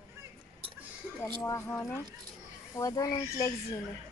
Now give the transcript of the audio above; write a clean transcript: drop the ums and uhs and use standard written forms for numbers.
أنواع هون، وهدول مثل زينة.